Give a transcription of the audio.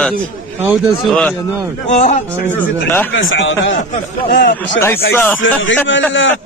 Hawda Sufyan. Qayṣa.